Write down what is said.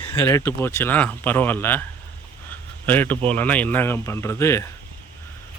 Rate போச்சுன்னா பரவாயில்ல, rate போகலன்னா என்னங்க பண்ணுறது?